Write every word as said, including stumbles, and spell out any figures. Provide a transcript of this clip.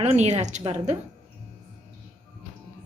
ನೀರು ಹಚ್ಚಬಾರ್ದು.